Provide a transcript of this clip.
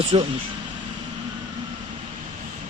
Yokmuş.